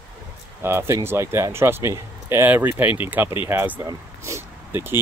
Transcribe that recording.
Things like that. And trust me, every painting company has them. The key